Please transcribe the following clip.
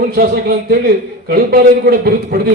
ಶಾಸಕರು ಅಂತೇಳಿ ಕಳೆದ ಬಾರಿ ಕೂಡ ಬಿರುದು ಪಡೆದಿದ್ರು.